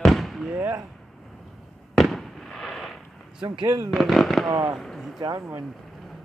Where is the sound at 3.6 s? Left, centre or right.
Right.